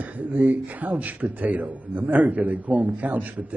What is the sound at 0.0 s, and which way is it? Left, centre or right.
A man's voice, right.